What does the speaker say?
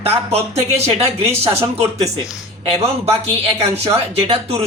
তারপর থেকে সেটা গ্রিস শাসন করতেছে এবং বাকি একাংশ যেটা তুরস্ক।